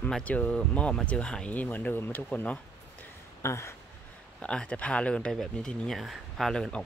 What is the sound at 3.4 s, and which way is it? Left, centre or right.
Speech, left.